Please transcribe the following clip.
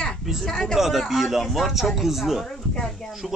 Bizim buralarda bir yılan var, çok hızlı. Şu.